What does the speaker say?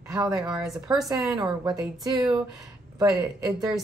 how they are as a person or what they do, but there's